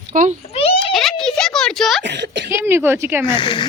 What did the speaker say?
এটা কিসে করছো? এমনি করছি ক্যামেরাতে।